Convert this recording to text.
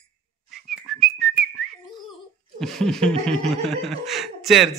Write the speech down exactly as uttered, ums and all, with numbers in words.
சரி.